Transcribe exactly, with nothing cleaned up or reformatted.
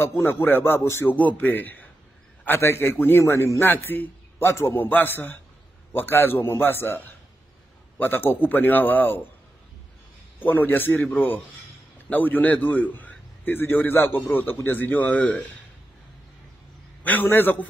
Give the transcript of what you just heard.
Hakuna kura ya baba, usiogope. Hata ikaikunyima ni mnati. Watu wa Mombasa, wakazi wa Mombasa watakaokupa ni wao hao. Kuwa na ujasiri bro. Na huyu Junet huyu, hizi jeuri zako bro utakuja zinyoa wewe. Wewe unaweza kufa.